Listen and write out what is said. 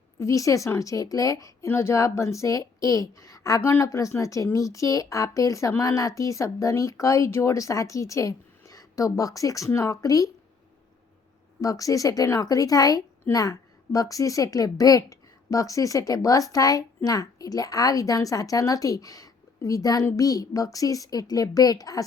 વિશેષણ છે, એટલે એનો જવાબ બનશે એ. આગળનો પ્રશ્ન છે, નીચે આપેલ સમાનાર્થી શબ્દની કઈ જોડ સાચી છે? તો બક્ષિસ નોકરી, બક્ષિસ એટલે નોકરી થાય? ના. બક્ષિસ એટલે ભેટ, બક્ષિસ એટલે બસ થાય? ના. એટલે આ વિધાન સાચા નથી. વિધાન બી, બક્ષિસ એટલે ભેટ, આ.